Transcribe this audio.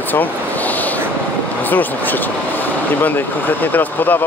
Z różnych przyczyn. Nie będę ich konkretnie teraz podawał.